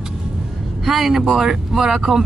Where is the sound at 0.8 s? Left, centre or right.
Centre.